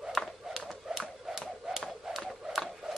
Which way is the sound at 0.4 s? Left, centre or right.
Centre.